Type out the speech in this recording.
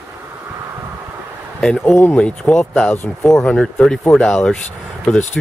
And only $12,434 for this